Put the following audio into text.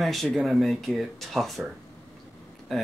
Actually gonna make it tougher.